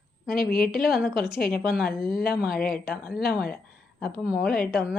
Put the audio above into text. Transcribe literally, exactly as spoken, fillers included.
അങ്ങനെ വീട്ടിൽ വന്ന് കുറച്ച് കഴിഞ്ഞപ്പോൾ നല്ല മഴ കേട്ടോ, നല്ല മഴ. അപ്പം മോളായിട്ട് ഒന്ന്.